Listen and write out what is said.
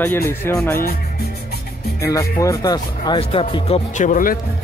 Le hicieron ahí en las puertas a esta pickup Chevrolet.